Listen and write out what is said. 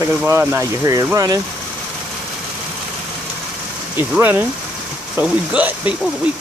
Second of all, now you hear it running. It's running. So we good, people. We